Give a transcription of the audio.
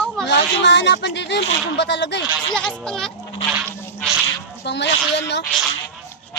Wala kasi mahanapan dito yung pang talaga eh. Lakas pa nga. Pang malaki yan, no?